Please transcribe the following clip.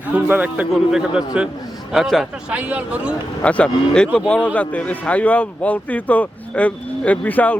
সুন্দর একটা গরু দেখা যাচ্ছে। আচ্ছা। শাহিওয়াল গরু। আচ্ছা, এই তো বড় জাতের, এই শাহিওয়াল বলতেই তো বিশাল।